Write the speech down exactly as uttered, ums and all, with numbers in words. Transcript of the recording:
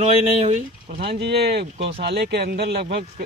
सुनवाई नहीं हुई। प्रधान जी, ये गौशाले के अंदर लगभग।